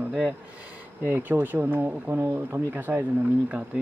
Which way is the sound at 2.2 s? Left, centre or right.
Right.